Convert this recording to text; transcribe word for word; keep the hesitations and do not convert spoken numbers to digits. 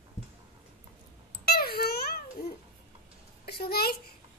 हम so guys.